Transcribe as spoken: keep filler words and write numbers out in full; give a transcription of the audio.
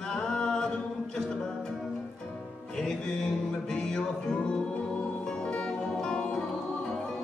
I'll do just about anything to be your fool.